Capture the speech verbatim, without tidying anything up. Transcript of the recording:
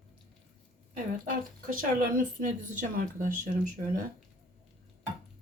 Evet, artık kaşarların üstüne dizeceğim arkadaşlarım şöyle.